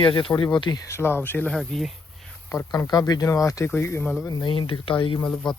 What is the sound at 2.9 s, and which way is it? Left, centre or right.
Speech, left.